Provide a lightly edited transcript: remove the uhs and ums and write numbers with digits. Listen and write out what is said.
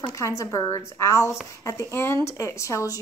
Different kinds of birds, owls. At the end, it tells